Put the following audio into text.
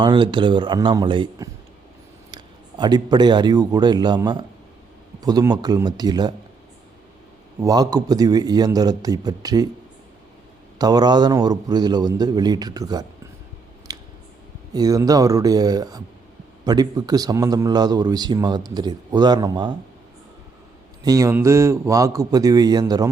மாநில தலைவர் அண்ணாமலை அடிப்படை அறிவு கூட இல்லாமல் பொதுமக்கள் மத்தியில் வாக்குப்பதிவு இயந்திரத்தை பற்றி தவறான ஒரு புரிதலை வெளியிட்டுருக்கார். இது அவருடைய படிப்புக்கு சம்மந்தமில்லாத ஒரு விஷயமாகத்தான் தெரியுது. உதாரணமாக நீங்கள் வாக்குப்பதிவு இயந்திரம்.